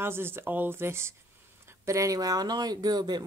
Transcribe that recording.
Is all of this. But anyway, I'll now go a bit